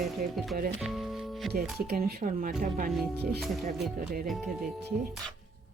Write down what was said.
এর ভিতরে যে চিকেন শর্মাটা বানিয়েছি সেটা ভিতরে রেখে দিচ্ছি।